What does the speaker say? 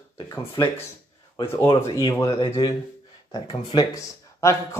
That conflicts with all of the evil that they do, that conflicts like a